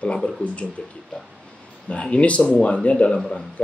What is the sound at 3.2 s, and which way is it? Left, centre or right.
Speech, centre.